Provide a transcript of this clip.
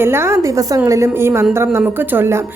എല്ലാ ദിവസങ്ങളിലും ഈ മന്ത്രം നമുക്ക് ചൊല്ലാം.